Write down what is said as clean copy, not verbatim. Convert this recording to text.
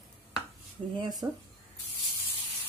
आणि हे असं.